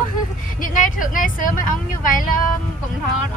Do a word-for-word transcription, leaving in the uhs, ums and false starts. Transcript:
Những ngày trước ngày xưa mấy ông như vậy là cũng họ.